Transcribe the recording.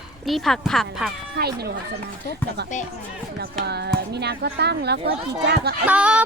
นี่ผักผักผัก ให้ไม่รู้สมาคมแล้วก็มีนาก็ตั้งแล้วก็จีจ้าก็ ต่อ